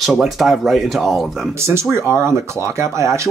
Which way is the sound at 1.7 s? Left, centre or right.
Right.